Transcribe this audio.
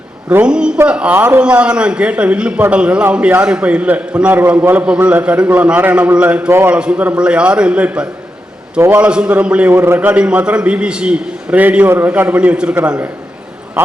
ரொம்ப ஆர்வமாக நான் கேட்ட வில்லு பாடல்கள் அவங்க யாரும் இப்போ இல்லை. பொன்னார்குளம் கோலப்ப பிள்ளை, கருங்குளம் நாராயண பிள்ளை, தோவாள சுந்தரம் பிள்ளை யாரும் இல்லை இப்போ. தோவாள சுந்தரம் பிள்ளை ஒரு ரெக்கார்டிங் மாத்திரம் BBC radio record பண்ணி வச்சுருக்கிறாங்க.